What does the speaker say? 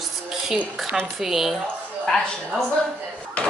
Cute, comfy Fashion Nova.